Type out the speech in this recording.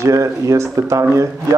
Gdzie jest pytanie,